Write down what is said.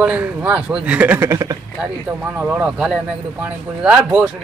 માં શોધી તારી તો માનો લોડો ઘાલે. મેં કીધું પાણીપુરી આ ભોસડી.